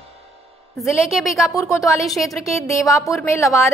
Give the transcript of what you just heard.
जिले के बीकापुर कोतवाली क्षेत्र के देवापुर में लवारिस